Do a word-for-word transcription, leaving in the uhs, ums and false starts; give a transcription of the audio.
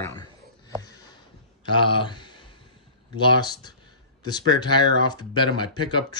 Uh, lost the spare tire off the bed of my pickup.